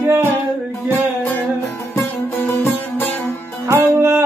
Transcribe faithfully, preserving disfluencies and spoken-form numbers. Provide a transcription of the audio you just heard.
Gel gel. Allah.